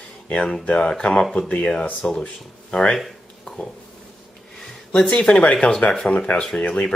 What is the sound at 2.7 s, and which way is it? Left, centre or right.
Speech, centre.